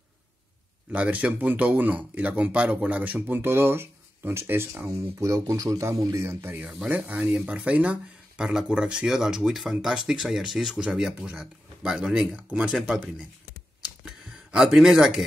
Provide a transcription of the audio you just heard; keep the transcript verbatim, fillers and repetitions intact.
la versió punt u i la comparo con la versió punt dos, doncs és on ho podeu consultar en un vídeo anterior. Vale? Ara anirem per feina per la correcció dels vuit fantàstics exercicis que us havia posat. Vale, doncs vinga, comencem pel primer. El primer és aquest.